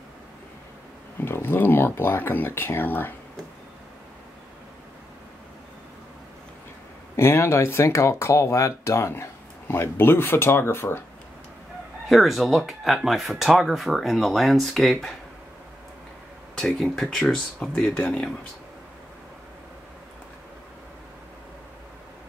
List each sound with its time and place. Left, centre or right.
1.2 s speech: left
7.2 s speech: left
12.1 s speech: centre
16.5 s speech: centre